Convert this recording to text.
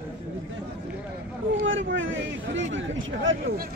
وما نبغي كريدي كاين شي حاجة.